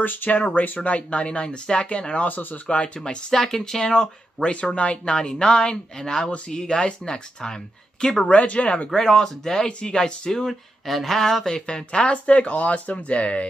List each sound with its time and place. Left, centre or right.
0.0 s speech: left
0.4 s speech: left
0.8 s speech: left
2.2 s speech: left
2.6 s speech: left
3.3 s speech: centre
4.4 s speech: left; by 6.8 s centre
8.3 s speech: left
8.9 s speech: left
9.7 s speech: left
9.9 s speech: left
10.9 s a sound: centre
11.1 s speech: centre; by 12.2 s left
12.3 s speech: left